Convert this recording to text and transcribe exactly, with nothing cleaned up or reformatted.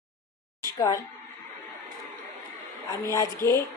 নমস্কার, আমি আজকে।